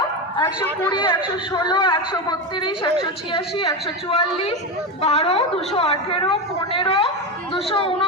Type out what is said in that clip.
120, 116, 132, 186, 144, 12, 218, 15, 200।